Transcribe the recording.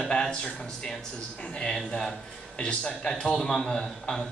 Bad circumstances, and I told him on the